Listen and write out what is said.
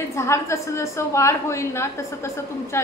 झाड जसं जसं वाढ होईल ना तसं तसं तुमच्या.